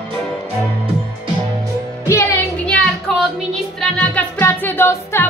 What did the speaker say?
Pielęgniarko od ministra nakaz pracy dostał.